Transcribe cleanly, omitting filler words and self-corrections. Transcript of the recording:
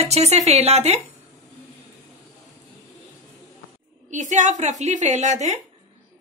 अच्छे से फैला दें। इसे आप रफली फैला दें।